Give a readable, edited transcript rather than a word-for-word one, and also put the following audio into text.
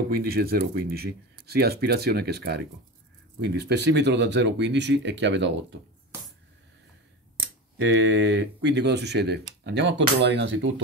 0,15 e 0,15, sia aspirazione che scarico. Quindi spessimetro da 0,15 e chiave da 8. E quindi cosa succede? Andiamo a controllare innanzitutto.